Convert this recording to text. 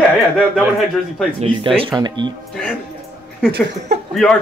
Yeah, that one had Jersey plates. Are you guys trying to eat? We are.